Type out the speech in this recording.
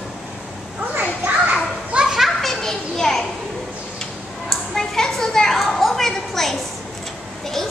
Oh my God! What happened in here? My pencils are all over the place. The